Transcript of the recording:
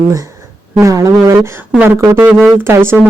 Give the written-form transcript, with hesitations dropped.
നാളെ മുതൽ വർക്കൗട്ട് ചെയ്ത് കഴിച്ചത്.